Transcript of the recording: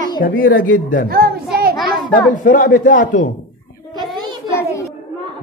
كبيرة جدا. هو مش شايف. طب الفراء بتاعته؟ كثيف.